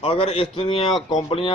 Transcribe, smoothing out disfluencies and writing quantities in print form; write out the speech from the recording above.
اگر اس طرح دیاں کمپنیاں۔